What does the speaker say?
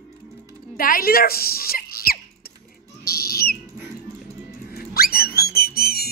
Die, little shit!